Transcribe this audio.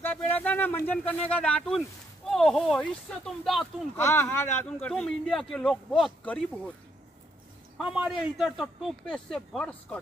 का पेड़ था ना मंजन करने का दातुन। ओहो, इससे तुम दातुन हाँ हाँ, दातुन करती। तुम इंडिया के लोग बहुत गरीब होती, हमारे इधर तो टूथपेस्ट से ब्रश।